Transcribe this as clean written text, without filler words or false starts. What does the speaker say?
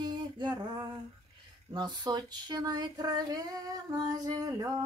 Горах, на сочной траве, на зеленой.